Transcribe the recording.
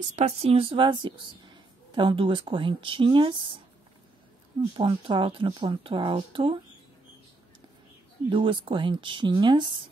Espacinhos vazios. Então, duas correntinhas, um ponto alto no ponto alto, duas correntinhas.